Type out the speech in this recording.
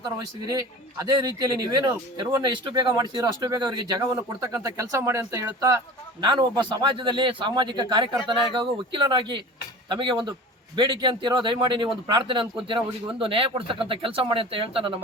ವಹಿಸಿದಿರಿ. ಅದೇ ರೀತಿಯಲ್ಲಿ ನೀವೇನು ತೆರವನ್ನು ಎಷ್ಟು ಬೇಗ ಮಾಡಿಸಿರೋ ಅಷ್ಟು ಬೇಗ ಅವರಿಗೆ ಜಾಗವನ್ನು ಕೊಡ್ತಕ್ಕಂಥ ಕೆಲಸ ಮಾಡಿ ಅಂತ ಹೇಳ್ತಾ, ನಾನು ಒಬ್ಬ ಸಮಾಜದಲ್ಲಿ ಸಾಮಾಜಿಕ ಕಾರ್ಯಕರ್ತನಾಗಿ ಹಾಗೂ ವಕೀಲನಾಗಿ ತಮಗೆ ಒಂದು ಬೇಡಿಕೆ ಅಂತಿರೋ, ದಯಮಾಡಿ ನೀವು ಒಂದು ಪ್ರಾರ್ಥನೆ ಅನ್ಕೊಂತೀರಾ, ಅವರಿಗೆ ಒಂದು ನ್ಯಾಯ ಕೊಡ್ತಕ್ಕಂಥ ಕೆಲಸ ಮಾಡಿ ಅಂತ ಹೇಳ್ತಾ ನನ್ನ.